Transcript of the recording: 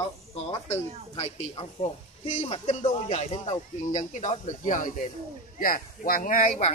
Có từ thời kỳ Angkor, khi mà kinh đô dời đến đâu thì những cái đó được dời đến. Và ngai vàng.